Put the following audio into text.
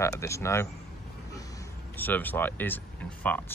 Out of this now. Service light is in fact